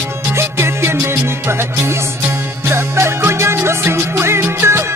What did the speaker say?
Que tiene mi país, trabajo ya no se encuentra.